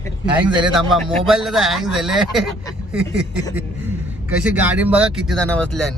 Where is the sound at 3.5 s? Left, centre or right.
Centre.